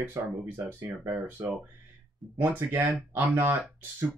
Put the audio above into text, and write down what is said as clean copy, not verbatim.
Pixar movies I've seen are better. So once again, I'm not super.